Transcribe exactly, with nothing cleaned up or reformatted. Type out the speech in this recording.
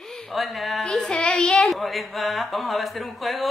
Hola. Sí, se ve bien. ¿Cómo les va? Vamos a hacer un juego.